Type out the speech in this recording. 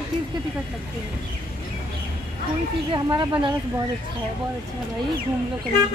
चीज़ के टिकट लगते हैं, कोई चीज़ें। हमारा बनारस बहुत अच्छा है, बहुत अच्छा है भाई, घूम लो कहीं।